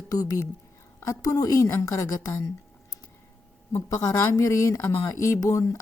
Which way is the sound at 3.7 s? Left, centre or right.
Left.